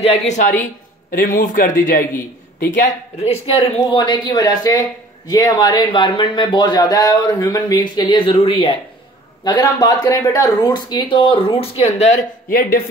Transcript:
जाएगी, सारी रिमूव कर दी जाएगी, ठीक है। इसके रिमूव होने की वजह से ये हमारे एनवायरनमेंट में बहुत ज़्यादा है और ह्यूमन बींग्स के लिए ज़रूरी है। अगर हम बात करें बेटा रूट्स की, तो रूट्स के अंदर ये।